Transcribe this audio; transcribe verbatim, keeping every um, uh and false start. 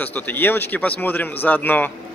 Сейчас тут и Евочки посмотрим заодно.